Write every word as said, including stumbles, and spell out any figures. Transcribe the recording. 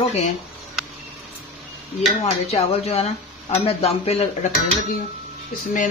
हो गए हैं ये हमारे चावल जो है ना। अब मैं दम पे रखने लगी हूँ। इसमें।